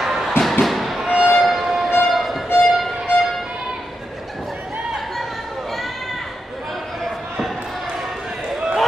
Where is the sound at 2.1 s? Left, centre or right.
Centre.